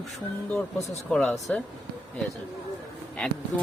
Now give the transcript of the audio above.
সুন্দর প্রসেস করা আছে, ঠিক আছে, একদম।